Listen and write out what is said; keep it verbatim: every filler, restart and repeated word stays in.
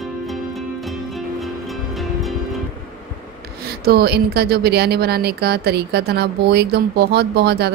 तो इनका जो बिरयानी बनाने का तरीका था ना वो एकदम बहुत बहुत ज़्यादा।